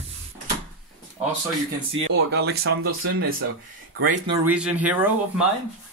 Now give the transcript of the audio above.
Also, you can see Åge Aleksandersen is a great Norwegian hero of mine.